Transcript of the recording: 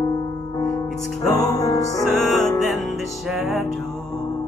It's closer than the shadow.